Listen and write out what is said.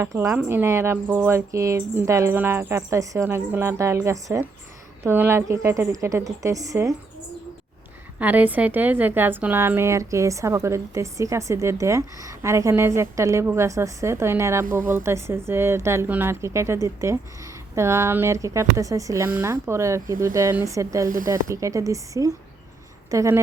রাখলাম। ইনায়ের আব্বু আর কি ডালগুনা কাটতেছে, অনেকগুলা ডাল গাছের, তো ওগুলো আর কি কেটে কেটে দিতেছে। আর এই সাইডে যে গাছগুলো আমি আর কি সাফা করে দিতেছি কাঁচি দিয়ে দিয়ে। আর এখানে যে একটা লেবু গাছ আছে, তো এনার আব্বু বলতেছে যে ডালগুলো আর কি কেটে দিতে, তো আমি আর কি কাটতে চাইছিলাম না, পরে আর কি দুইটা নিচের ডাল দুইটা আর কি কেটে দিচ্ছি। তো এখানে।